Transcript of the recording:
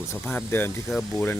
สภาพเดิมที่เขาบูร